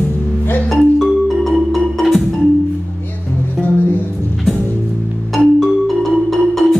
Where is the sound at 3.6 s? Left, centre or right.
Left.